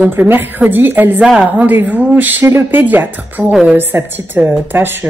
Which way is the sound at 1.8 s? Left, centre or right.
Right.